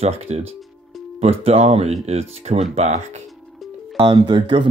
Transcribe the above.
Distracted, but the army is coming back, and the governor.